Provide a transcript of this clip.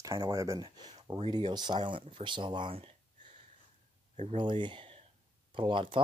Kind of why I've been radio silent for so long. I really put a lot of thought.